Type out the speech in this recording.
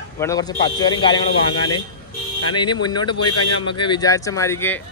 ഇവിടെ കുറച്ച് പച്ചക്കറിയും കാര്യങ്ങളും വാങ്ങാൻ. കാരണം ഇനി മുന്നോട്ട് പോയി കഴിഞ്ഞാൽ നമുക്ക് വിചാരിച്ച മാതിരിക്ക്.